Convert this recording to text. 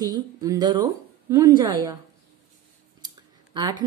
ઉંદરો મૂંઝાયા. 8.